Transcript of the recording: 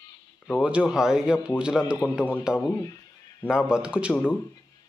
రోజు హాయిగా పూజలు అందుకుంటూ ఉంటావు. నా బతుకు చూడు.